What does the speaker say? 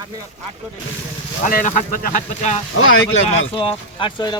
800. હાલે એના 750, 750. હવે આ એકલા માલ. 800, 800 એના.